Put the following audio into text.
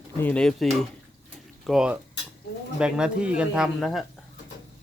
นี่ใน FC ก็ แบ่งหน้าที่กันทำนะฮะ